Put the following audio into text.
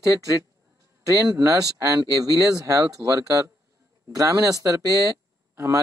A trained nurse and a village health worker. ग्रामीण स्तर पे। हमारे।